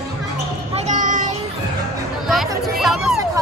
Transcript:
Hi guys! Welcome to Saldo.